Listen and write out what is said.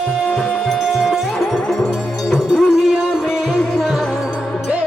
दुनिया में।